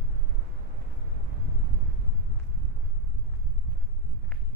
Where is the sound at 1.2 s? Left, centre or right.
Right.